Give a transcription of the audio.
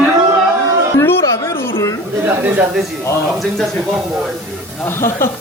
블루라베루를. 안 되지, 안 되지, 안 되지. 경쟁자 제거하고 먹어야지.